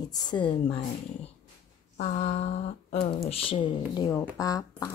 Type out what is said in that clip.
一次买8、2、4、6、8，8。